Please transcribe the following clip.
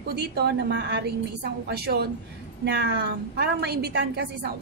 Po dito na maaaring may isang okasyon na parang maimbitahan ka sa isang